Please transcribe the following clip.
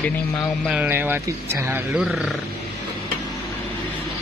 Ini mau melewati jalur.